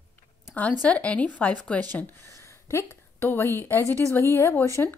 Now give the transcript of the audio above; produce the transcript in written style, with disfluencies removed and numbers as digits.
Answer any 5 question. ठीक, तो वही as it is वही है क्वेश्चन।